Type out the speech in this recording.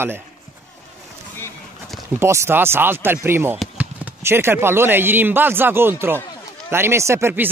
Imposta, salta il primo, cerca il pallone, gli rimbalza contro. La rimessa è per Pisano.